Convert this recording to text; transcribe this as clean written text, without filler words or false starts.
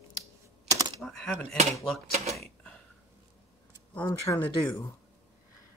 Not having any luck tonight. All I'm trying to do